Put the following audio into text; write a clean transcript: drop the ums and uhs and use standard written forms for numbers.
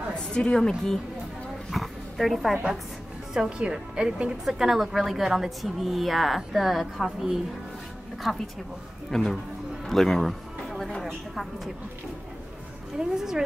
Studio McGee, 35 bucks. So cute. I think it's gonna look really good on the TV, the coffee table. In the living room. The living room, the coffee table. I think this is really